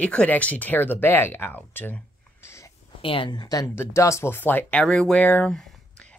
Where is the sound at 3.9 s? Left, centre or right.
Left.